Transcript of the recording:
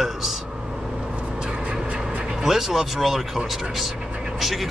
Liz. Liz loves roller coasters. She could